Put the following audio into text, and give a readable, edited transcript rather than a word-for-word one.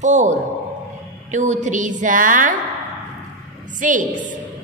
4, 2 3 are 6.